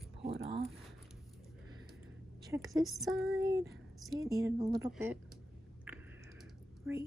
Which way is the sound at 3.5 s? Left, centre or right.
Centre.